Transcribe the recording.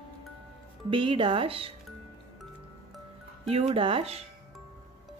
B dash, U dash.